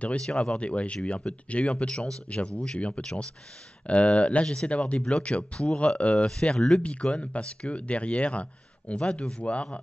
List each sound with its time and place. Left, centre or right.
0.0 s speech: left
4.9 s speech: centre
5.9 s speech: left